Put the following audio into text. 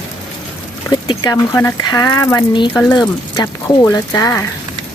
พฤติกรรมเขานะคะ วันนี้ก็เริ่มจับคู่แล้วจ้า